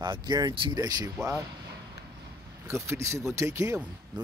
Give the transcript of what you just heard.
I guarantee that shit. Why? Because 50 Cent gonna take care of him. You know what